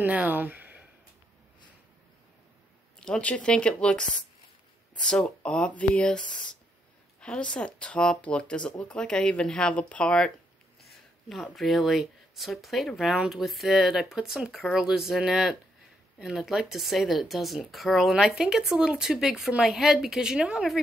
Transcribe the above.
No. Don't you think it looks so obvious? How does that top look? Does it look like I even have a part? Not really. So I played around with it. I put some curlers in it. And I'd like to say that it doesn't curl. And I think it's a little too big for my head because you know how every